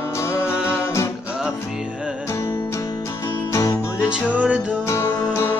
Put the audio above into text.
काफी है, मुझे छोड़ दो।